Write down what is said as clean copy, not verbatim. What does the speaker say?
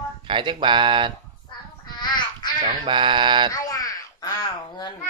ขายจักบาท 2 บาท 2 บาท อ้าวเงิน